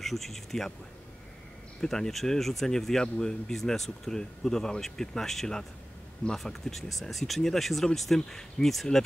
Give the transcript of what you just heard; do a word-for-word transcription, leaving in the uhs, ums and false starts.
Rzucić w diabły. Pytanie, czy rzucenie w diabły biznesu, który budowałeś piętnaście lat, ma faktycznie sens i czy nie da się zrobić z tym nic lepszego?